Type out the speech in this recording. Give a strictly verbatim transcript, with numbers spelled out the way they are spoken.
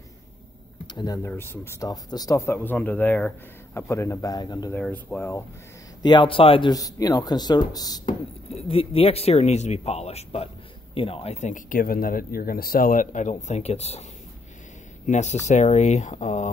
And then there's some stuff. The stuff that was under there, I put in a bag under there as well. The outside, there's, you know, conser- the, the exterior needs to be polished, but, you know, I think given that it, you're gonna sell it, I don't think it's necessary. Um,